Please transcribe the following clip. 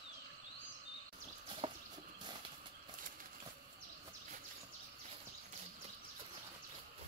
(no speech)